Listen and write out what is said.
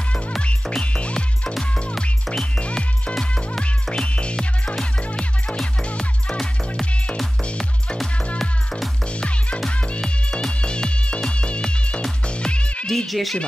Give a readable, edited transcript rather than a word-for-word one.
DJ Shiva.